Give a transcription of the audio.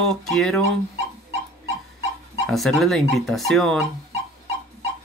Quiero hacerles la invitación.